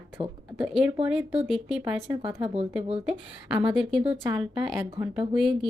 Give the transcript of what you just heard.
তো এরপরে তো দেখতেই পারছেন কথা বলতে বলতে আমাদের কিন্তু চালটা 1 ঘন্টা হয়ে।